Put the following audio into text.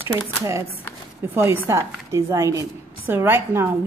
Straight skirts before you start designing. So right now.